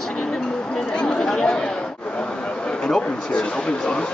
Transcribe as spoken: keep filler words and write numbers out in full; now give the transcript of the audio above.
The movement of the video. And opium's here, and opium's.